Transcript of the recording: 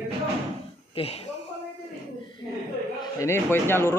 Oke. Ini poinnya lurus.